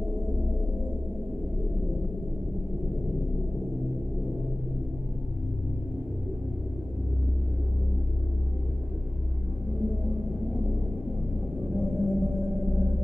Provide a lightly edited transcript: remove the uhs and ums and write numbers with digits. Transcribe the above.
(no speech)